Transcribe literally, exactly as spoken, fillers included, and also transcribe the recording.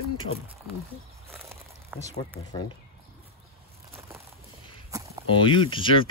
In trouble. Mm-hmm. Nice work, my friend. Oh, you deserve